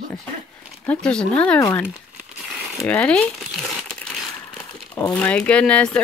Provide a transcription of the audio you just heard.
Look, there's another one. You ready? Oh my goodness, they're